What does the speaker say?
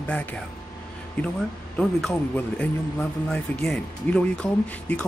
Back out. You know what? Don't even call me Willie to end your love and life again. You know what you call me? You call